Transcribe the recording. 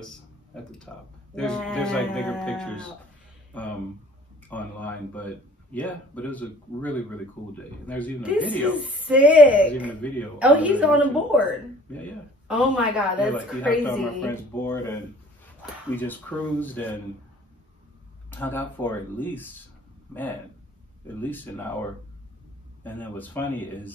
At the top. There's like bigger pictures online, but yeah, but it was a really, really cool day. And there's even a video. This is sick. There's even a video. Oh, he's on a board. Yeah. Oh my God, that's crazy. like, He hopped on my friend's board and we just cruised and hung out for at least, man, at least an hour. And then what's funny is